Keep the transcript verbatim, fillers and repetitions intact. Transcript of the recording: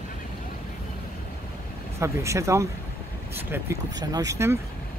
Sobie siedzą w sklepiku przenośnym.